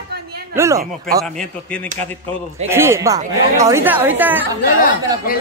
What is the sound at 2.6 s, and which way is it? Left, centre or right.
Speech, centre.